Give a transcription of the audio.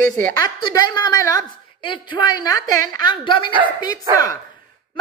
At today, mga my loves, i-try natin ang Domino's Pizza.